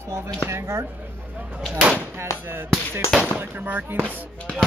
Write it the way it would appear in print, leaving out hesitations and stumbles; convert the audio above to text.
12-inch handguard. It has the safety selector markings.